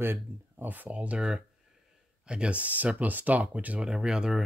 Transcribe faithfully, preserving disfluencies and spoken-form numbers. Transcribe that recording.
Rid of all their, I guess, surplus stock, which is what every other